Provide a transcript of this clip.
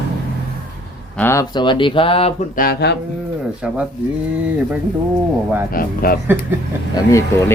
ครับ สวัสดีครับ คุณตาครับ เออ สวัสดี เบิ่งดูว่า ครับ ครับ แล้วมีตัว